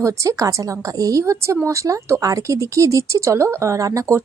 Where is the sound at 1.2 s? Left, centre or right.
Right.